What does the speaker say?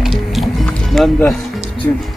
Mən də bütün.